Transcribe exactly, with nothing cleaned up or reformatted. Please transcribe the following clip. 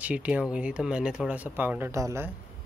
चींटियाँ हो गई थी तो मैंने थोड़ा सा पाउडर डाला है।